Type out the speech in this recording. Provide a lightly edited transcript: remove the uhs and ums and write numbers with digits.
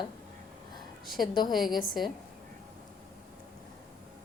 সেদ্ধ হয়ে গেছে।